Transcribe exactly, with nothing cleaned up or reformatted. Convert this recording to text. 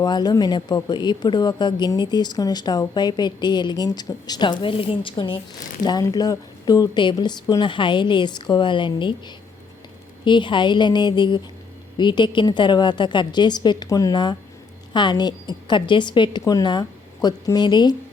ఆవాలు, మినపప్పు. ఇప్పుడు ఒక గిన్నె తీసుకుని స్టవ్ పై పెట్టి వెలిగించు స్టవ్ వెలిగించుకుని దాంట్లో two table spoon oil వేసుకోవాలండి. ఈ ఆయిల్ అనేది వీటెక్కిన తర్వాత కట్ చేసి పెట్టుకున్న ఆని కట్ చేసి పెట్టుకున్న కొత్తిమీర.